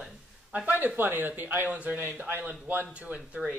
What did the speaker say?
I find it funny that the islands are named Island 1, 2, and 3.